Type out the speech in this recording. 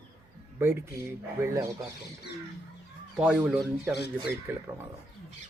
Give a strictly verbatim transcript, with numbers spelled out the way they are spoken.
బయటికి వెళ్ళే అవకాశం ఉంటుంది. పాయువులో నుంచి ఎనర్జీ బయటికి వెళ్ళే ప్రమాదం.